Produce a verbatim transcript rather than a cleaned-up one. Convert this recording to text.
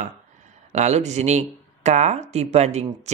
Lalu di sini K dibanding C.